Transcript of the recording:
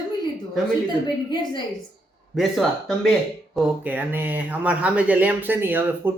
જમી લીધું. જમી લીધું. શીતલબેન ઘેર જઈશ. બેસવા તમે બે. ઓકે. અને અમાર સામે જે લેમ્પ છે ને એ હવે ફૂટ.